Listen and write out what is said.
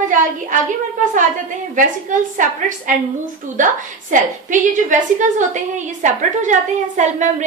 आगे हमारे पास आ जाते हैं vesicle separates and move to the cell. फिर ये जो वेसिकल्स होते हैं ये सेपरेट हो जाते हैं सेल मेम्ब्रेन।